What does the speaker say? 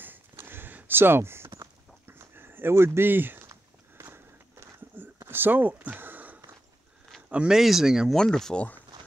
So it would be so amazing and wonderful.